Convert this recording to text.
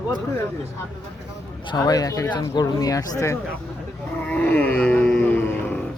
সবাই এক একজন গরু নিয়ে আসছে।